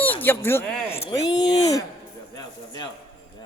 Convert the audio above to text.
เหยียบถึก อุ้ย เกือบแล้ว เกือบแล้ว